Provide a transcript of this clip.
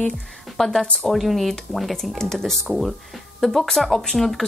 But that's all you need when getting into the school. The books are optional because